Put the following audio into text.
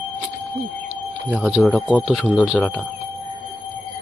দেখো জোড়াটা কত সুন্দর জোড়াটা।